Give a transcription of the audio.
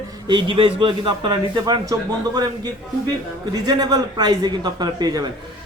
এই ডিভাইসগুলো কিন্তু আপনারা নিতে পারেন চোখ বন্ধ করে, এমনকি খুবই রিজনেবল প্রাইসে কিন্তু আপনারা পেয়ে যাবেন।